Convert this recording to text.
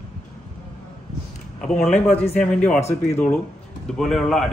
അപ്പോൾ online purchase ചെയ്യാൻ വേണ്ടി വാട്സപ്പ് ചെയ്തോളൂ. ഇതുപോലെയുള്ള.